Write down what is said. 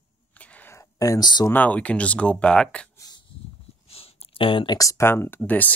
And so now we can just go back and expand this.